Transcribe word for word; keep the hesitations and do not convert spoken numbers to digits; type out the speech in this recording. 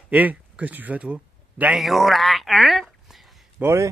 Et qu'est-ce que tu fais toi? Dingo là, hein? Bon allez.